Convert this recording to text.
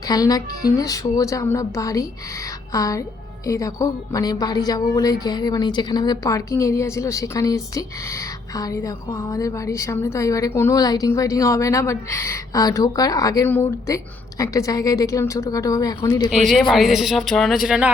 খেলনা কিনে সোজা আমরা বাড়ি। আর এই দেখো মানে বাড়ি যাব বলে মানে যেখানে আমাদের পার্কিং এরিয়া ছিল সেখানে এসেছি। আর এই দেখো আমাদের বাড়ির সামনে তো এবারে কোনো লাইটিং ফাইটিং হবে না, বাট ঢোকার আগের মুহূর্তে একটা জায়গায় দেখলাম ছোটোখাটোভাবে এখনই এই যে বাড়িতে এসে সব ছড়ানো ছিটানো।